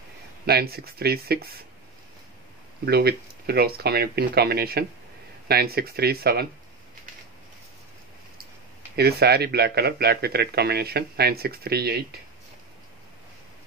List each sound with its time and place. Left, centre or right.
0.5 s speech: right
2.8 s speech: right
8.9 s speech: right